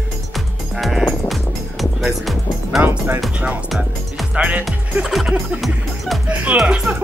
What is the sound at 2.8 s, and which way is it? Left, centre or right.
Speech, right.